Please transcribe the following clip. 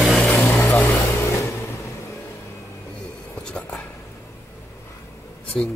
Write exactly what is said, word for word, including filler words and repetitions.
その他、えー、こちらスイング。